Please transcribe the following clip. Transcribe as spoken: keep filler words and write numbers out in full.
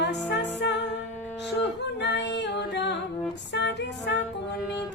সা সা সোহনাই ও রাম সা রে সা কোমল।